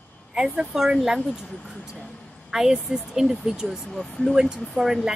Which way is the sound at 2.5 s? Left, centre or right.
Centre.